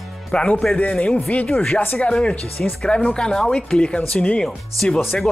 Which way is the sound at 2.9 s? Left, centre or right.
Centre.